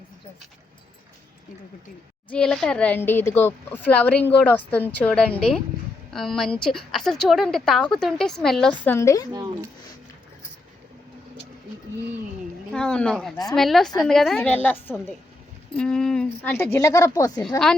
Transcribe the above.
ఇదొకటి. జీలకర్ర అండి. ఇదిగో ఫ్లవరింగ్ కూడా వస్తుంది చూడండి. మంచి అసలు చూడండి, తాకుతుంటే స్మెల్ వస్తుంది. అవును. స్మెల్ వస్తుంది కదా. స్మెల్ వస్తుంది. అంటే జీలకర్ర పోసిండ్రా?